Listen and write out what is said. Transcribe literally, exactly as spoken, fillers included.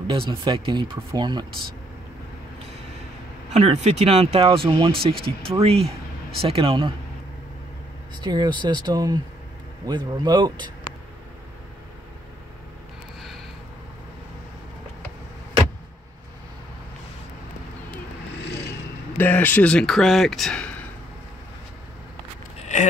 It doesn't affect any performance. one hundred fifty-nine thousand one hundred sixty-three, second owner. Stereo system with remote. Dash isn't cracked.